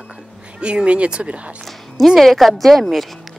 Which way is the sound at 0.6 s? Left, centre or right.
Right.